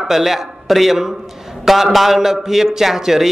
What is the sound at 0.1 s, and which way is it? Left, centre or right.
A man's voice, centre.